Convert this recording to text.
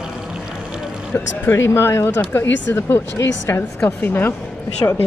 Looks pretty mild. I've got used to the Portuguese strength coffee now. I'm sure it'll be